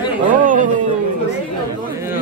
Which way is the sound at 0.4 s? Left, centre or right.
Right.